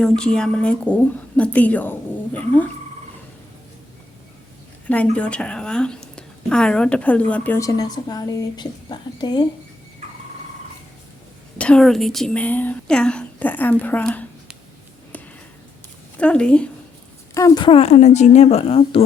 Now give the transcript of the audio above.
ယုံကြည်ရမလဲကိုမသိတော့ဘူးတဲ့နော်အဲ့တိုင်းပြောထားတာပါ။အဲ့တော့တစ်ဖက်လူကပြောချင်တဲ့စကားလေးတွေဖြစ်ပါတယ်။ Tarot လေးကြည့်မယ်။ Yeah, the Emperor တော့လေ Emperor energy နဲ့ပေါ့နော်သူ။